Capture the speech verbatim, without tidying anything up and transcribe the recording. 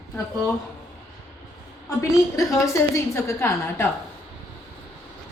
അപ്പോൾ അപ്പം ഇനി റിഹേഴ്സൽ സീൻസ് ഒക്കെ കാണാം കേട്ടോ.